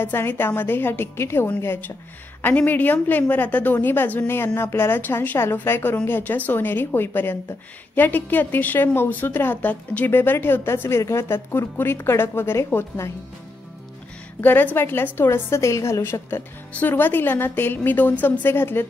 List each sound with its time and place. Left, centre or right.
0.0 s a woman's voice: left
2.4 s a woman's voice: left
5.4 s a woman's voice: left
14.4 s a woman's voice: left